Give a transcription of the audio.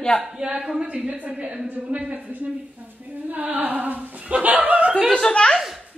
Ja. Ja, komm mit den Glitzerkerzen, mit der Wunderkerze. Ich nehme die Sind die schon an?